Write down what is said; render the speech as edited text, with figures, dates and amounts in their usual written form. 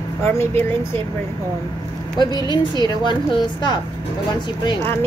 Or maybe Lindsay bring home. Maybe Lindsay, the one her stuff, the one she bring.